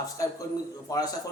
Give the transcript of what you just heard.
Subscribe করবি, পড়াশোনা।